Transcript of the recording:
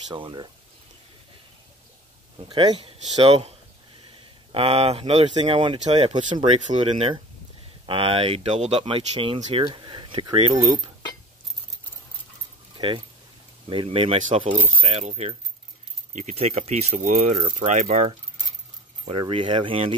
Cylinder. Okay, so another thing I wanted to tell you, I put some brake fluid in there. I doubled up my chains here to create a loop. Okay, made myself a little saddle here. You could take a piece of wood or a pry bar, whatever you have handy.